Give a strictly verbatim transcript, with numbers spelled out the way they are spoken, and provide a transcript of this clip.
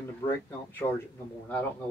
The brick don't charge it no more. And I don't know.